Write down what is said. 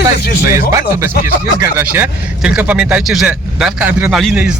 No jest bardzo bezpiecznie, zgadza się. Tylko pamiętajcie, że dawka adrenaliny jest